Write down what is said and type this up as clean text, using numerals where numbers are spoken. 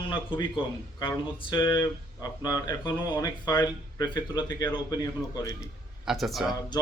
খুবই কম, কারণ হচ্ছে আপনার এখনো অনেক ফাইল প্রেফেতুরা থেকে আর ওপেনই এখনো করেনি। আচ্ছা আচ্ছা। আর।